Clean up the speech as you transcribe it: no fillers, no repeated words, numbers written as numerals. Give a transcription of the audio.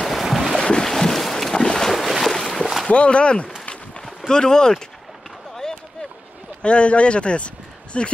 Well done. Good work. Aya, aya, aya.